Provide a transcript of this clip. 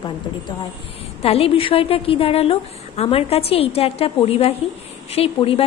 রূপান্তরিত হয়। তাহলে বিষয়টা কি দাঁড়ালো? আমার কাছে এইটা একটা পরিবাহী, সেই পরিবাহী।